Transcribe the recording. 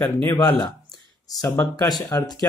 करने वाला। सबक का अर्थ क्या?